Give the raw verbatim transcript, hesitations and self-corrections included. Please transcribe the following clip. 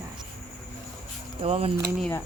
แต่ว่ามันไม่นี่ละ